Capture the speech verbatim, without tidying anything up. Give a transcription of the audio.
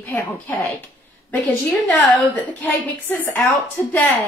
Pound cake, because you know that the cake mix is out today.